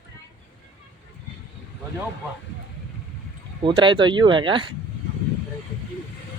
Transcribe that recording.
ઉતરાય તો ગયું હે કા?